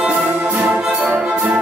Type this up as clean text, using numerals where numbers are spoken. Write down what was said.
(no speech)